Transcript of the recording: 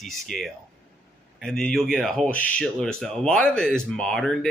Scale. And then you'll get a whole shitload of stuff. A lot of it is modern